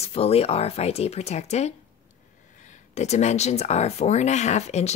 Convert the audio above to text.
Fully RFID protected. The dimensions are 4.5 inches.